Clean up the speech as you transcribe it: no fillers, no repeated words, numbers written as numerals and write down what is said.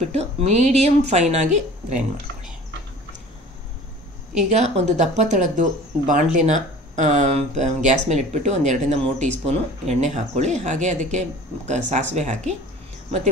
ಬಿಟ್ಟು medium ಫೈನಾಗಿ grind ಮಾಡ್ಕೊಳ್ಳಿ. ಈಗ ಒಂದು ದಪ್ಪ ತಳದ್ದು ಬಾಣಲಿನ ಗ್ಯಾಸ್ ಮೇಲೆ ಇಟ್ಬಿಟ್ಟು ಒಂದು 2ರಿಂದ 3 ಟೀ ಸ್ಪೂನು ಎಣ್ಣೆ ಹಾಕ್ಕೊಳ್ಳಿ. ಹಾಗೆ ಅದಕ್ಕೆ ಸಾಸಿವೆ ಹಾಕಿ ಮತ್ತು.